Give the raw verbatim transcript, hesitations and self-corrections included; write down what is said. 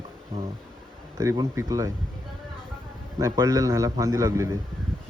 हां, तरी पण पिकला आहे. नाही पडलेलं नाही, ह्याला फांदी लागलेली आहे.